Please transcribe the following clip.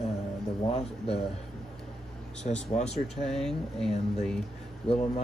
The Susswassertang and the Willow